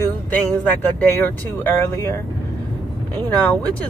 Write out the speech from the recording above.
Do things like a day or two earlier, you know, which is